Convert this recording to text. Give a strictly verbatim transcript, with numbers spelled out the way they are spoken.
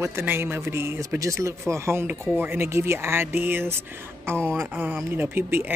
What the name of it is, but just look for home decor, and they give you ideas on, um, you know, people be